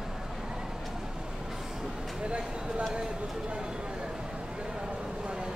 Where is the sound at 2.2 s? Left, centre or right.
Right.